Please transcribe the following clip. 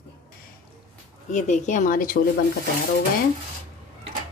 ये देखिए हमारे छोले बनकर तैयार हो गए हैं।